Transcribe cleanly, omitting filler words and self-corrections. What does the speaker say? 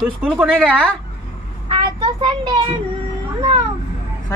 तू स्कूल को नहीं गया? आज तो संडे। नो।